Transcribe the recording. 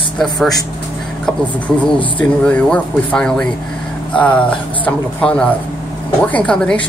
The first couple of approvals didn't really work. We finally stumbled upon a working combination.